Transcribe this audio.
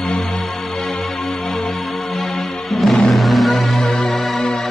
(no speech)